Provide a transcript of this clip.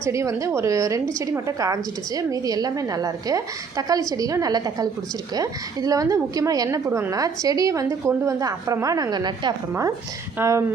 செடி வந்து ஒரு 2 செடி மட்டும் காஞ்சிட்டுச்சு, மீதி எல்லாமே நல்லாயிருக்கு. தக்காளி செடியிலும் நல்லா தக்காளி பிடிச்சிருக்கு. இதில் வந்து முக்கியமாக என்ன போடுவாங்கன்னா, செடியை வந்து கொண்டு வந்து அப்புறமா நாங்கள் நட்டு அப்புறமா.